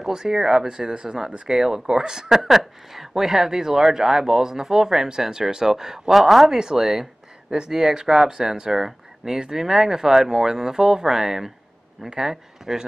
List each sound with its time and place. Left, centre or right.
0.0 s speech: centre